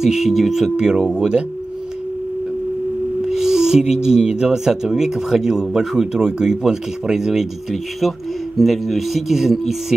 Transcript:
1901 года. В середине 20 века входила в большую тройку японских производителей часов наряду с Citizen и.